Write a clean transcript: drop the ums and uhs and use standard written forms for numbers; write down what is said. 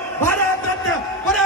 Bharat Ratna.